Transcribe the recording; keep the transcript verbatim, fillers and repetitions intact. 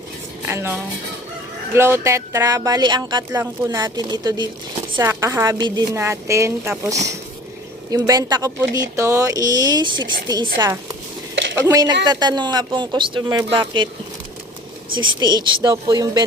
Ano, Glow Tetra. Bali, angkat lang po natin ito dito sa kahabi din natin. Tapos, yung benta ko po dito is sixty isa. Pag may nagtatanong nga pong customer bakit sixty each daw po yung benta.